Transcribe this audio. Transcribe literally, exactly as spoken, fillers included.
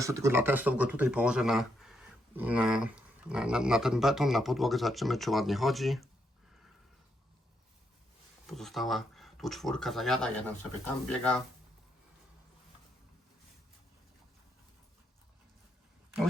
Jeszcze tylko dla testów go tutaj położę na, na, na, na ten beton, na podłogę. Zobaczymy, czy ładnie chodzi. Pozostała tu czwórka zajada, jeden sobie tam biega. No.